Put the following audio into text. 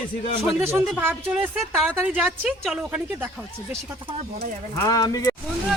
সন্ধে সন্ধে ভাব চলে এসেছে, তাড়াতাড়ি যাচ্ছি, চলো ওখানে গিয়ে দেখা হচ্ছে, বেশি কথা আর বলা যাবে না। হ্যাঁ, আমি বন্ধুরা।